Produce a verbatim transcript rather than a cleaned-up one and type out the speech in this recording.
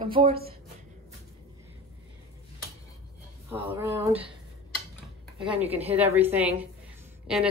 And forth, all around. Again, you can hit everything. And